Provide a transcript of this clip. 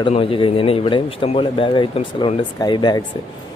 ഇവിടെ നോക്കി കഴിഞ്ഞാൽ ഇവിടെയും ഇഷ്ടംപോലെ ബാഗ് ഐറ്റംസ് എല്ലാം ഉണ്ട്. Sky bags.